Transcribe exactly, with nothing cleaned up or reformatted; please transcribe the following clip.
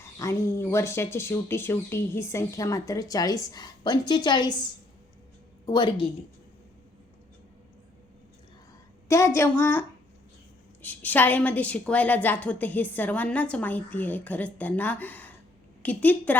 आणि वर्षाच्या शेवटी शेवटी ही संख्या मात्र चाळीस पंचेचाळीस वर गेली. त्या जेव्हा शाळेमध्ये शिकवायला जात होते हे सर्वांनाच माहिती आहे. खरंच त्यांना किती त्रास.